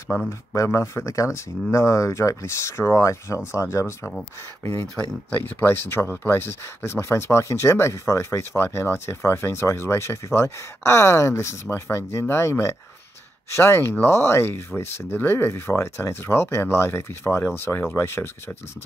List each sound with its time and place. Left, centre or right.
0.6 s speech: left
5.3 s speech: left